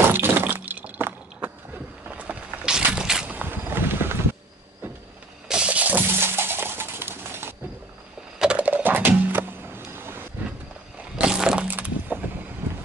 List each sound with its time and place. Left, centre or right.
0.1 s breaking: right
2.0 s vehicle: right
2.6 s a sound: centre
3.3 s a sound: right
5.5 s music: centre
6.1 s pigeon: right
8.4 s patter: centre
8.6 s music: right
11.1 s a sound: centre
11.6 s breaking: right
12.6 s vehicle: right